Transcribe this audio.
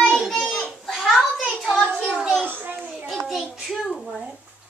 How they talk is they coo. What?